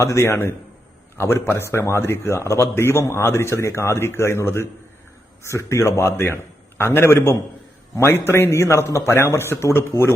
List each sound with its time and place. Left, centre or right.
0.0 s speech: left